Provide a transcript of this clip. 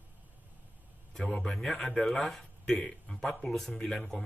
Jawabannya adalah D, 49,5.